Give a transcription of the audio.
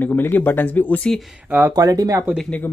को मिलेगी। बटन्स भी उसी क्वालिटी में आपको देखने को।